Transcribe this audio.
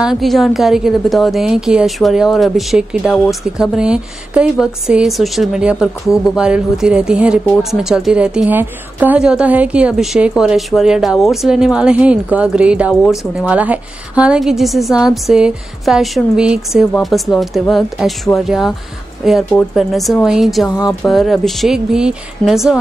आपकी जानकारी के लिए बता दें कि ऐश्वर्या और अभिषेक की डाइवोर्स की खबरें कई वक्त से सोशल मीडिया पर खूब वायरल होती रहती हैं, रिपोर्ट्स में चलती रहती हैं। कहा जाता है कि अभिषेक और ऐश्वर्या डाइवोर्स लेने वाले हैं, इनका ग्रे डाइवोर्स होने वाला है। हालांकि जिस हिसाब से फैशन वीक से वापस लौटते वक्त ऐश्वर्या एयरपोर्ट पर नजर आई, जहां पर अभिषेक भी नजर।